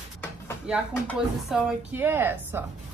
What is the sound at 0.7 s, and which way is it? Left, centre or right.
A woman's voice, centre.